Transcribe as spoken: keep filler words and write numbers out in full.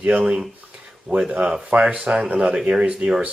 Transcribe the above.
Dealing with a fire sign, another Aries, Leo, or